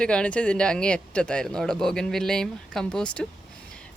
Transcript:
കാണിച്ചത് ഇതിന്റെ അങ്ങേ അറ്റത്തായിരുന്നു അവിടെ ബോഗൻവില്ലയും കമ്പോസ്റ്റും.